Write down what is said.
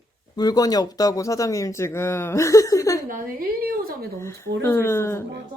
물건이 없다고 사장님 지금. 지금 나는 1, 2호점에 너무 절여져 있어서 그래요.